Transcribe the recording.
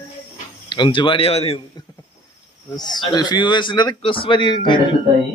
അഞ്ച് പാടിയാ മതി. വ്യൂവേഴ്സിന്റെ റിക്വസ്റ്റ് പരിഗണിക്കും. അടുത്തതായി.